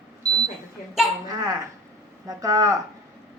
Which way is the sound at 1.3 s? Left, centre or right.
Right.